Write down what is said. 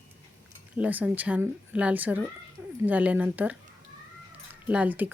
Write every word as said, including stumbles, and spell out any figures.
लसण छान लालसर झाल्यानंतर लाल तिखट.